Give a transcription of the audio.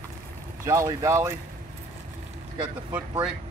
Jolly Dolly. It's got the foot brake.